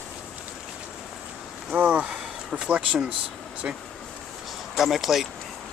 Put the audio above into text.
Oh, reflections. See? Got my plate.